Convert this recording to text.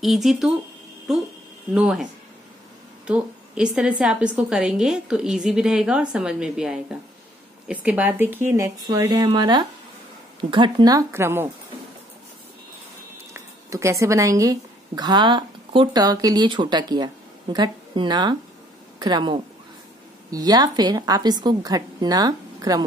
Easy to know है। तो इस तरह से आप इसको करेंगे तो इजी भी रहेगा और समझ में भी आएगा। इसके बाद देखिए नेक्स्ट वर्ड है हमारा घटनाक्रमों। तो कैसे बनाएंगे? घा को ट के लिए छोटा किया, घटनाक्रमों, या फिर आप इसको घटनाक्रमों।